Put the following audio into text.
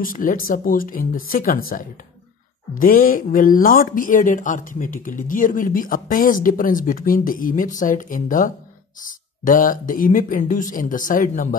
Let's suppose in the second side, they will not be added arithmetically. There will be a phase difference between the EMF side and the EMF induced in the side number.